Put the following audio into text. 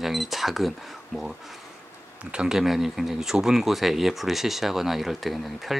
굉장히 작은 뭐 경계면이 굉장히 좁은 곳에 AF를 실시하거나 이럴 때 굉장히